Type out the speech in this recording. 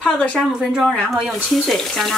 泡个3、5分钟，然后用清水将它。